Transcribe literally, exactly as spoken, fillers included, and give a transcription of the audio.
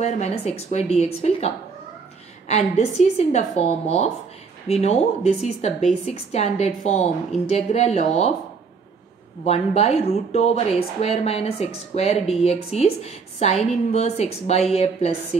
Minus x square dx will come. And this is in the form of, we know this is the basic standard form, integral of one by root over a square minus x square dx is sine inverse x by a plus c.